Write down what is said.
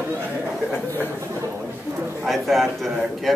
I thought Ken.